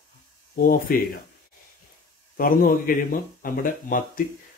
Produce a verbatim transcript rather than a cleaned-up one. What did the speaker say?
Of ചെയ്യുക. തുറന്ന് നോക്കിക്കഴിയുമ്പം നമ്മുടെ മത്തി.